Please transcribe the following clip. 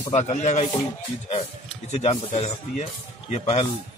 पता चल जाएगा ये कोई चीज़ है जिससे जान बचाई जा सकती है। ये पहल।